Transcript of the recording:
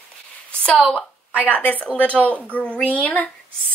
So I got this little green